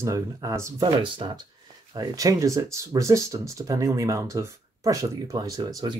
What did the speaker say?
Known as Velostat. It changes its resistance depending on the amount of pressure that you apply to it. So as you